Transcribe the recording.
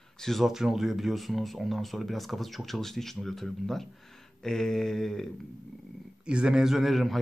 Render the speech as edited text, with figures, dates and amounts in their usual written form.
Şizofren oluyor biliyorsunuz. Ondan sonra biraz kafası çok çalıştığı için oluyor tabii bunlar. İzlemenizi öneririm.